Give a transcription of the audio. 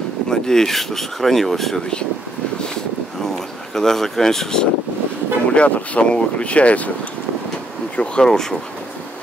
Надеюсь, что сохранилось все-таки. Вот. Когда заканчивается аккумулятор, само выключается. Ничего хорошего.